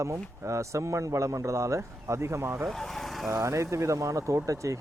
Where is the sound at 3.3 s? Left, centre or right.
Right.